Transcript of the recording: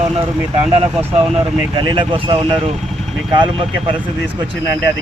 ఉన్నారు, మీ తాండాలకు వస్తూ ఉన్నారు, మీ గల్లీలకు వస్తూ ఉన్నారు, మీ కాలు మొక్కే పరిస్థితి తీసుకొచ్చిందంటే అది.